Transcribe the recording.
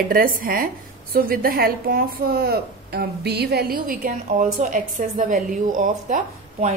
Address है। So with the help of b value we can also access the value of the pointer.